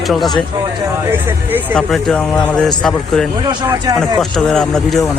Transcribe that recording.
চলতেছে। আপনারা একটু আমাদের সাপোর্ট করেন, অনেক কষ্ট করে আমরা ভিডিও বানাই।